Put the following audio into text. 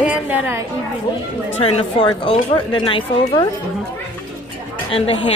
Hand that I even eat with. Turn the fork over, the knife over, and the